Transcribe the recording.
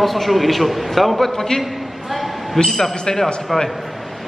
Sont chauds, il est chaud. Ça va mon pote, tranquille? Ouais. Lui aussi c'est un freestyler à ce qui paraît.